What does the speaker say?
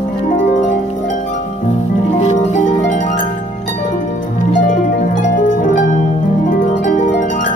(no speech)